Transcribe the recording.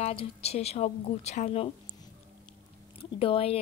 কাজ হচ্ছে সব গুছানো। ডয়।